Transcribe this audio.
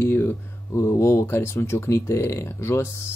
Ouă care sunt ciocnite jos.